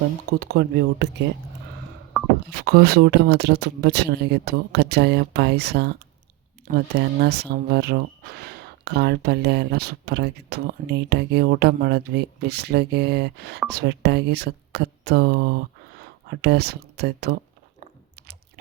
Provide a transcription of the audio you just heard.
ಬಂದು ಕೂತ್ಕೊಂಡ್ವಿ ಊಟಕ್ಕೆ. ಅಫ್ಕೋರ್ಸ್ ಊಟ ಮಾತ್ರ ತುಂಬ ಚೆನ್ನಾಗಿತ್ತು. ಕಜ್ಜಾಯ, ಪಾಯಸ ಮತ್ತು ಅನ್ನ ಸಾಂಬಾರು, ಕಾಳು ಪಲ್ಯ ಎಲ್ಲ ಸೂಪರಾಗಿತ್ತು. ನೀಟಾಗಿ ಊಟ ಮಾಡಿದ್ವಿ. ಬಿಸಿಲಿಗೆ ಸ್ವೆಟ್ಟಾಗಿ ಸಖತ್ತು ಹೊಟ್ಟೆ ಹಸಿವಾಗ್ತಾಯಿತ್ತು.